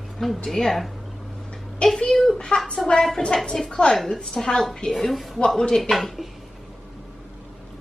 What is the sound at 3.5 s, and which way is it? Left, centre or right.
A woman's voice, centre.